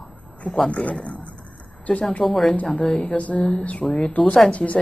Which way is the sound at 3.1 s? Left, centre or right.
Left.